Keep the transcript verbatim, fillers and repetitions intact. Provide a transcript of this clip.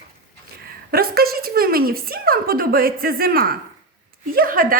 Розкажіть ви мені, всім вам подобається зима? Я гадаю,